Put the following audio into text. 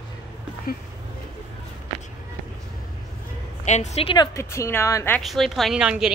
And speaking of patina, I'm actually planning on getting